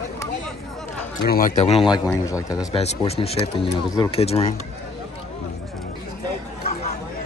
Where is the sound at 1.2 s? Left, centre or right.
Left.